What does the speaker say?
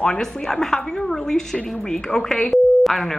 Honestly, I'm having a really shitty week, okay? I don't know.